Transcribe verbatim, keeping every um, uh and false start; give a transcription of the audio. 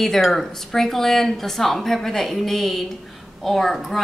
Either sprinkle in the salt and pepper that you need or grind.